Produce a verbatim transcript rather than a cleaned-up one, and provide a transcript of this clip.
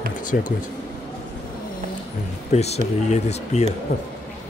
Schmeckt sehr gut. Besser wie jedes Bier.